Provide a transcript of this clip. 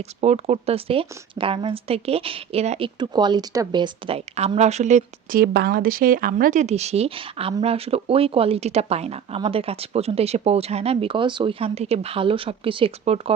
Export করতেছে garments থেকে, এরা একটু কোয়ালিটিটা বেস্ট দেয়। আমরা আসলে যে বাংলাদেশে আমরা যে দেশি, আমরা আসলে ওই কোয়ালিটিটা পাই না, আমাদের কাছে পর্যন্ত এসে পৌঁছায় না, because ওইখান থেকে ভালো সব কিছু এক্সপোর্ট।